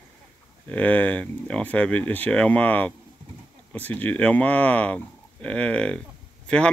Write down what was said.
É uma febre, é uma ferramenta.